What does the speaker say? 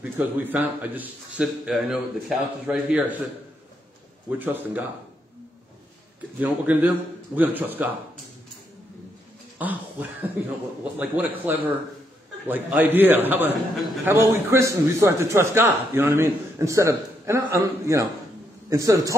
Because we found, I just sit, I know the couch is right here. I said, we're trusting God. You know what we're going to do? We're going to trust God. Oh, you know, what a clever idea. How about we Christians, we start to trust God? You know what I mean? Instead of, and I'm, you know, instead of